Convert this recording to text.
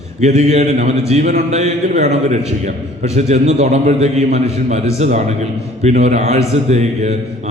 ഗതികേടിന് അവന് ജീവനുണ്ടെങ്കിൽ വേണമെങ്കിൽ രക്ഷിക്കാം. പക്ഷെ ചെന്ന് തൊടുമ്പോഴത്തേക്ക് ഈ മനുഷ്യൻ മരിച്ചതാണെങ്കിൽ പിന്നെ ഒരാഴ്ചത്തേക്ക്.